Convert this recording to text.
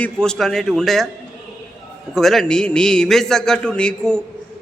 పోస్టులు అనేటివి ఉండయా? ఒకవేళ నీ ఇమేజ్ తగ్గట్టు నీకు.